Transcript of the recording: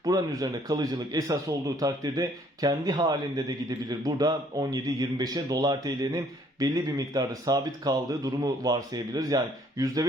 Buranın üzerinde kalıcılık esas olduğu takdirde kendi halinde de gidebilir. Burada 17.25'e dolar TL'nin belli bir miktarda sabit kaldığı durumu varsayabiliriz. Yani %5